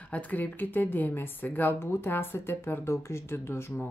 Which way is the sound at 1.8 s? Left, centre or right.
Left.